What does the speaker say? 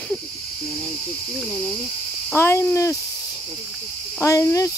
Neneni çektin mi neneni? Ay Müs. Ay Müs.